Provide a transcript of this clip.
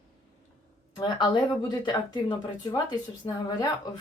Але ви будете активно працювати, і, собственно говоря,